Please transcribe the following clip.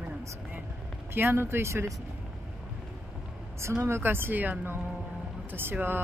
メなんですよね。ピアノと一緒ですね。その昔、私は。